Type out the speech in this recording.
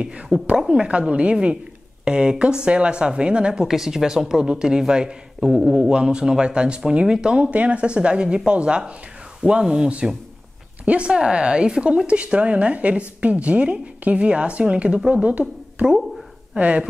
O próprio Mercado Livre cancela essa venda, né? Porque se tiver só um produto, o anúncio não vai estar disponível, então não tem a necessidade de pausar o anúncio. E aí ficou muito estranho, né? Eles pedirem que enviasse o link do produto pro